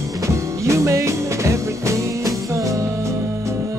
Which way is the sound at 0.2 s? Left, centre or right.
Right.